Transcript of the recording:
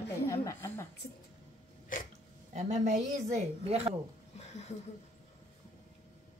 اما اما. اما مریضه، بیا.